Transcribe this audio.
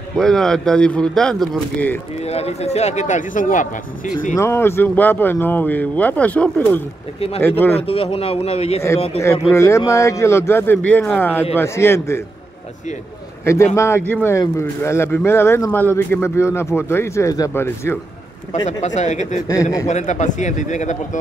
Bueno, está disfrutando porque... ¿Y las licenciadas qué tal? ¿Sí son guapas? Sí, sí. No, son guapas, no, guapas son, pero... Es que más cuando tú veas una belleza. El problema es que lo traten bien al paciente. Así es. Este man aquí, a la primera vez nomás lo vi que me pidió una foto, ahí se desapareció. Pasa, es que tenemos 40 pacientes y tienen que estar por todo.